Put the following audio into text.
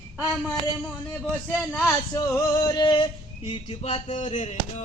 আমার মনে বসে না শহরে, ইট পাথরের।